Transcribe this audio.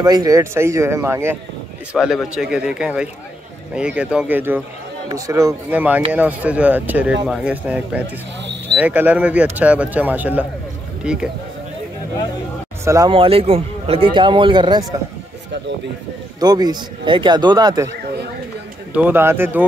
भाई रेट सही जो है मांगे इस वाले बच्चे के। देखें भाई, मैं ये कहता हूँ कि जो दूसरे ने मांगे ना उससे जो है अच्छे रेट मांगे इसने। 1.35 है, कलर में भी अच्छा है बच्चा माशाल्लाह। ठीक है। सलाम वालेकुम। लड़के क्या मोल कर रहा है इसका? इसका 2.20। 2.20 है क्या? दो दांत है? दो दांत है, दो।